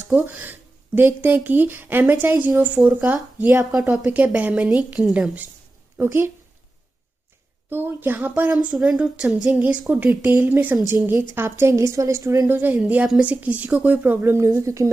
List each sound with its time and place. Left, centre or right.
0.1 s speech: right
5.9 s speech: right
7.7 s speech: right; by 9.6 s centre
9.6 s a woman's voice: centre; by 12.4 s right
12.4 s speech: right
14.6 s a woman's voice: right